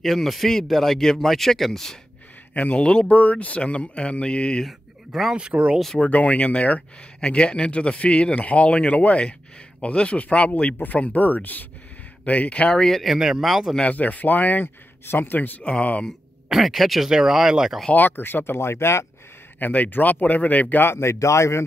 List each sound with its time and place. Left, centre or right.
0.0 s speech: centre
2.5 s speech: left
4.6 s a sound: centre
5.3 s speech: right
5.9 s speech: left
7.2 s speech: centre
12.7 s speech: centre
13.0 s speech: centre
13.8 s speech: left
15.6 s speech: left
16.4 s speech: centre
17.9 s speech: left
19.6 s speech: left
20.8 s speech: left